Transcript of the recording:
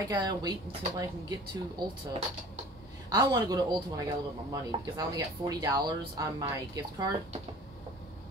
I gotta wait until I can get to Ulta. I want to go to Ulta when I got a little bit more money because I only got $40 on my gift card.